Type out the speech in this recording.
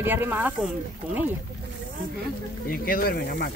Arrimada con ella. ¿Y en qué duermen, hamaca?